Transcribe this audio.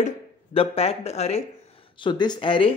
The packed array. So this array